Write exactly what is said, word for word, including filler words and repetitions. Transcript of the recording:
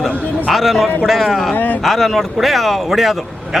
Horn ಹೊಡೆದು ಕೂಡ horn ಹೊಡೆದು ಕೂಡ ಹೊಡೆಯೋದು.